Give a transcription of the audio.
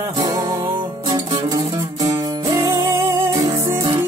हो।